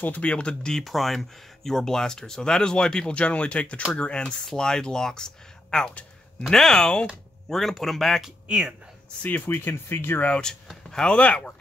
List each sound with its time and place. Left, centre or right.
0.0 s speech: left
0.8 s speech: centre
6.8 s speech: centre
7.4 s speech: centre
9.5 s speech: left
10.2 s speech: centre